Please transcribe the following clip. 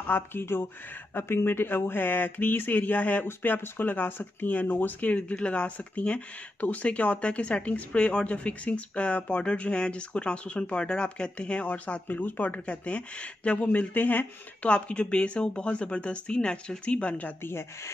आपकी जो पिगमेंट वो है क्रीज एरिया है उस पर आप इसको लगा सकती हैं, नोज़ के इर्द गिर्द लगा सकती हैं। तो उससे क्या होता है कि सेटिंग स्प्रे और जो फिक्सिंग पाउडर जो है, जिसको ट्रांसलूसेंट पाउडर आप कहते हैं और साथ में लूज पाउडर कहते हैं, जब वो मिलते हैं तो आपकी जो बेस है वो बहुत ज़बरदस्ती नेचुरल सी बन जाती है।